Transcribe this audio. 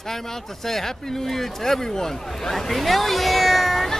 Time out to say Happy New Year to everyone. Happy New Year!